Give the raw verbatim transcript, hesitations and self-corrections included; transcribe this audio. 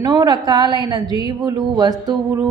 ఎన్నో రకాలైన జీవులు, వస్తువులు.